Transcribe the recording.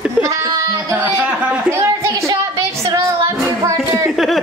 Do it. Do it or take a shot, bitch. Sit on the lap of your partner.